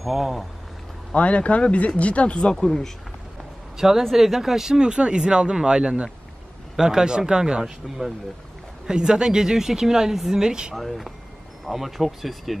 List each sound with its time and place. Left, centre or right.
0.0 s speech: centre
1.1 s speech: left
2.5 s speech: centre
3.7 s speech: centre
4.7 s speech: right
8.8 s speech: centre
10.7 s speech: centre